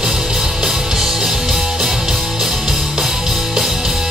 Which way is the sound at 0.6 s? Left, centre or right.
Centre.